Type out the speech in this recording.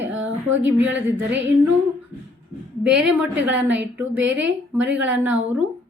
ಹೋಗಿ ಬೀಳದಿದ್ದರೆ ಇನ್ನೂ ಬೇರೆ ಮೊಟ್ಟೆಗಳನ್ನು ಇಟ್ಟು ಬೇರೆ ಮರಿಗಳನ್ನು ಅವರು.